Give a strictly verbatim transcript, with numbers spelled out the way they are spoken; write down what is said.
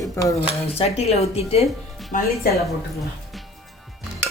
இப்போ ஒரு சட்டியில் ஊற்றிட்டு மல்லித்தழை போட்டுக்கலாம்.